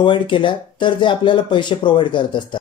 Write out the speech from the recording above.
Provide केल्या तर ते आपल्याला पैसे प्रोव्हाइड करत असतात.